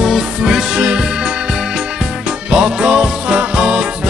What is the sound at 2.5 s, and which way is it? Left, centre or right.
Music, right.